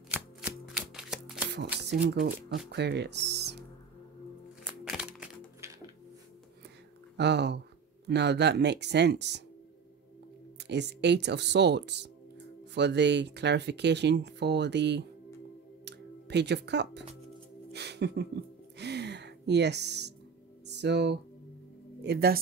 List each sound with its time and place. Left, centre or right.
0.1 s a sound: centre
2.0 s speech: right
2.7 s music: right
4.6 s music: centre
7.2 s speech: right
10.6 s speech: right
15.8 s a sound: right
17.7 s music: right
22.0 s speech: right